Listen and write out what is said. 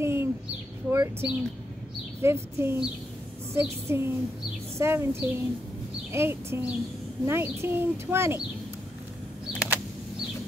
14, 15, 16, 17, 18, 19, 20.